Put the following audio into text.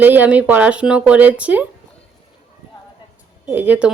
আমি পড়াশুনো করেছি। এই যে।